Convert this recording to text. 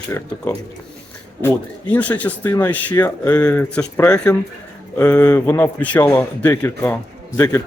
Як то кажуть. От. Інша частина ще, це Шпрехен, вона включала декілька.